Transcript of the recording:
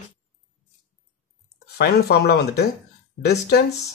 Final formula வந்துட்டு distance.